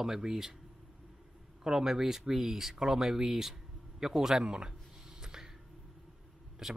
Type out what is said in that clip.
35, 355, 35, joku semmonen. Tässä.